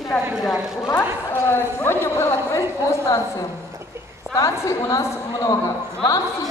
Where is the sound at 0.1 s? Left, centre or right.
Centre.